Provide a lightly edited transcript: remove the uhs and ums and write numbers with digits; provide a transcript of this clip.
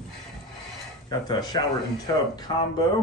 Got the shower and tub combo.